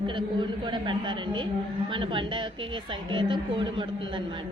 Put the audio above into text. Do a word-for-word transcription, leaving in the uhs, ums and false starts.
ఇక్కడ కోడిని కూడా పెడతారండి. మన పండగకి సంకేతం కోడి ముడుతుందన్నమాట.